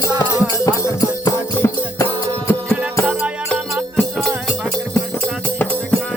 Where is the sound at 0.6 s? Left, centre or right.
Left.